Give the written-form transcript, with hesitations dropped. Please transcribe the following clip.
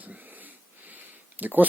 Якого.